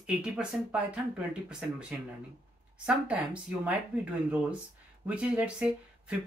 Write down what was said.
80% Python, 20% machine learning. Sometimes you might be doing roles which is, let's say,